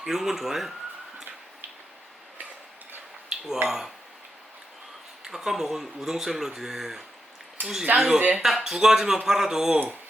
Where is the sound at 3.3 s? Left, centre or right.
Centre.